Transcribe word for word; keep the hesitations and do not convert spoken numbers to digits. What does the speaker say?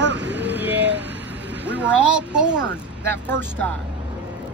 Yeah. We were all born that first time.